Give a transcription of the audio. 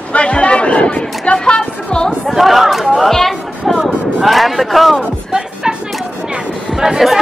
The popsicles. And the cones. And the cones. But especially those bananas.